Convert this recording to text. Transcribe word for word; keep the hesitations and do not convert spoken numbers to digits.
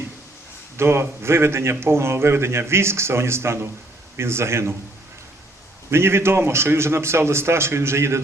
До виведення, повного виведення військ з Афганістану він загинув. Мені відомо, що він вже написав листа, що він вже їде.